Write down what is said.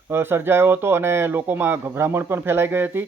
સર્જાયો હતો અને લોકોમાં ગભરામણ પણ ફેલાઈ ગઈ હતી.